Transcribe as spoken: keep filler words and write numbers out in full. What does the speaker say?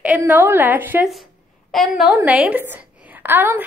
And no lashes and no nails. I don't.